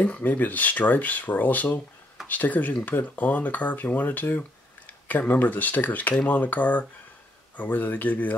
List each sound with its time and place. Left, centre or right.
0.0 s speech: left